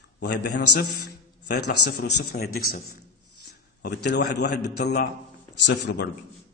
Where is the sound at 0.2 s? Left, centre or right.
Left.